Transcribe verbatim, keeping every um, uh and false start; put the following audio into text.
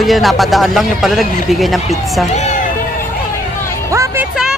Yun, napadaan lang yung pala nagbibigay ng pizza. Wow, pizza!